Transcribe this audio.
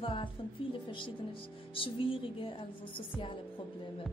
Von vielen verschiedenen schwierige, also soziale Probleme.